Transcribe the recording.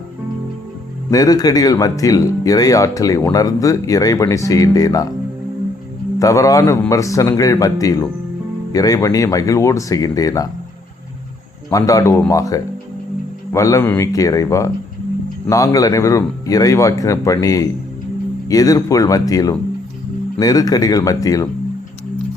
நெருக்கடிகள் மத்தியில் இறை ஆற்றலை உணர்ந்து இறைபணி செய்கின்றேனா? தவறான விமர்சனங்கள் மத்தியிலும் இறைபணியை மகிழ்வோடு செய்கின்றேனா? மன்றாடுவோமாக. வல்லமை மிக்க இறைவா, நாங்கள் அனைவரும் இறைவாக்கின பணியை எதிர்ப்புகள் மத்தியிலும் நெருக்கடிகள் மத்தியிலும்.